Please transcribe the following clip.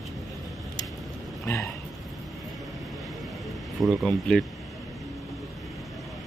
পুরো কমপ্লিট।